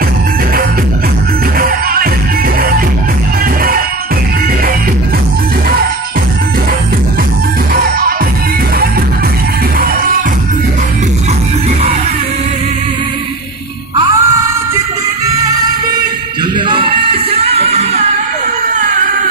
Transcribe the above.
जल्दी।